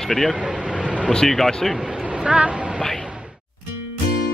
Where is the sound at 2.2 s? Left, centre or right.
Right.